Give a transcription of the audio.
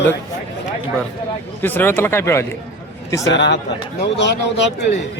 बरं, तिसऱ्या वेळेला काय पिळाली तिसऱ्या? 9-10, 9-10 पिळी.